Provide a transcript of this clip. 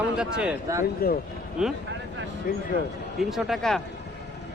কেমন যাচ্ছে? 300। হুম? 300। 300 টাকা।